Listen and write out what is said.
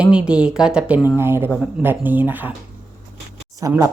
ยงดีๆก็จะเป็นยังไงอะไรแบบนี้นะคะ สำหรับ